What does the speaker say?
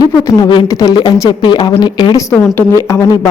వెళ్ళిపోతున్నావు ఏంటి తల్లి అని చెప్పి అవని ఏడుస్తూ ఉంటుంది. అవని.